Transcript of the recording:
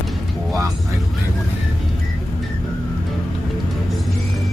Puang ai lung the mo ni.